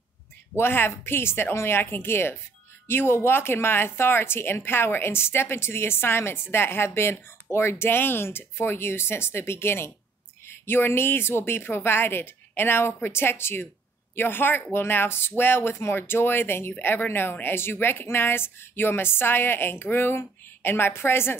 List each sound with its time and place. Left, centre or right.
0.6 s speech: left